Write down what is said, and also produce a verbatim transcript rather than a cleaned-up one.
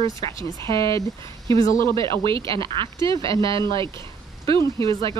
Scratching his head. He was a little bit awake and active, and then like, boom, he was like